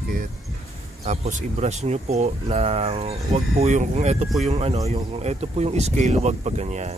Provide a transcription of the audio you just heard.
Tapos i-brush nyo po ng, wag po yung, kung ito po yung ano, yung kung ito po yung scale, wag pa ganyan.